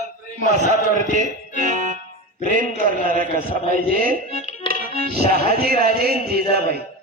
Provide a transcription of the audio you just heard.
प्रेम असा करते. प्रेम करणारा कसा पाहिजे? शहाजी राजे आणि जिजाबाई.